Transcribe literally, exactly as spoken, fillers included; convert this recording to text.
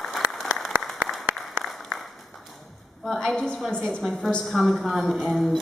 Well, I just want to say it's my first Comic-Con, and